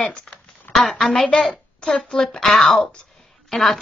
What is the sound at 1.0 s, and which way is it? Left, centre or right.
Speech, centre.